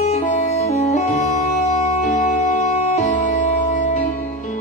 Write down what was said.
(no speech)